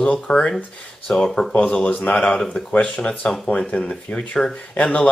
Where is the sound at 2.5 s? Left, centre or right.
Left.